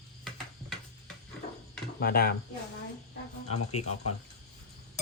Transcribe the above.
มาดาม เดี๋ยวไร เอามาพริกออกก่อน